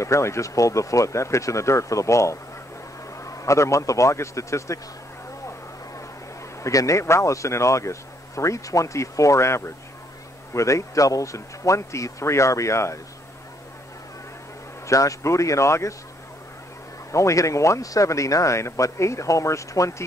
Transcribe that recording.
Apparently just pulled the foot. That pitch in the dirt for the ball. Other month of August statistics. Again, Nate Rollison in August, 324 average with 8 doubles and 23 RBIs. Josh Booty in August, only hitting 179, but 8 homers, 20